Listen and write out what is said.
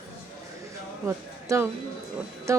మొత్తం మొత్తం.